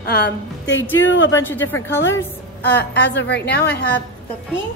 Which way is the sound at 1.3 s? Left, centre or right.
Centre.